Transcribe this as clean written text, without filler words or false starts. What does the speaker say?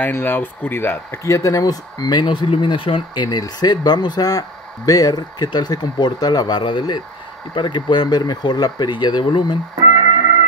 En la oscuridad. Aquí ya tenemos menos iluminación en el set. Vamos a ver qué tal se comporta la barra de LED y para que puedan ver mejor la perilla de volumen.